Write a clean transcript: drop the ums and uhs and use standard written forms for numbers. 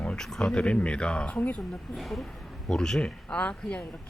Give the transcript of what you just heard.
축하드립니다. 정해졌나 포스코로? 모르지? 아, 그냥 이렇게.